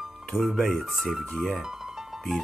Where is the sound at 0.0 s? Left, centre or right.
Centre.